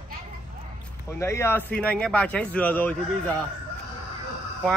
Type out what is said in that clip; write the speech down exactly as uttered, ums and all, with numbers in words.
Hồi nãy uh, xin anh ấy ba trái dừa rồi thì bây giờ.